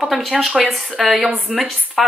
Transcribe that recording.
Potem ciężko jest ją zmyć z twarzy.